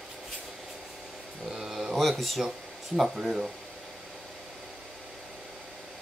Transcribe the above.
Ouais, Christian. Qui m'a appelé là?